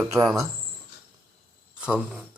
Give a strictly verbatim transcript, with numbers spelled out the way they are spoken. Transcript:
ആണ്.